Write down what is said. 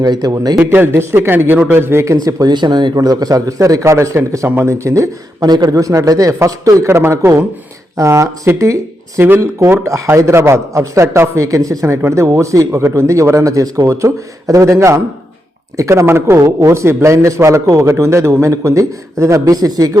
అయితే ఉన్నాయి. Detail district and unit wise vacancy position అనేటువంటిది ఒకసారి చూస్తే రికార్డ్ అసిస్టెంట్కి సంబంధించింది. మనం ఇక్కడ చూసినట్లయితే ఫస్ట్ ఇక్కడ మనకు City Civil Court Hyderabad abstract of vacancies అనేటువంటిది ఓసీ ఒకటి ఉంది, ఎవరైనా చేసుకోవచ్చు. అదేవిధంగా ఇక్కడ మనకు ఓసీ బ్లైండ్నెస్ వాళ్ళకు ఒకటి ఉంది, అది ఉమెన్కి ఉంది. అదేవిధంగా బీసీసీకి.